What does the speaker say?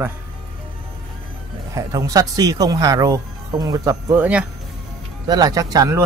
Hệ thống sắt xi không hà rồ, không dập vỡ nhá. Rất là chắc chắn luôn.